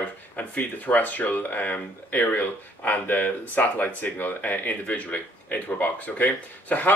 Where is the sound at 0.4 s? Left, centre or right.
Left.